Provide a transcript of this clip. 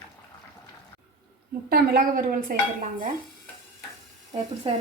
முட்டை மிளகு வறுவல் செய்திடலாங்க. எப்படி?